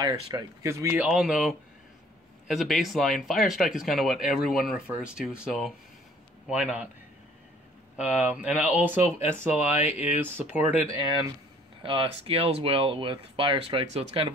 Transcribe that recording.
Firestrike, because we all know, as a baseline, Firestrike is kind of what everyone refers to, so why not? And also, SLI is supported and scales well with Firestrike, so it's kind of